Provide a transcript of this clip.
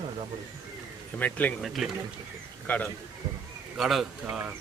Metalling. Metalling. ಕಾಡ. ಗಾಡ.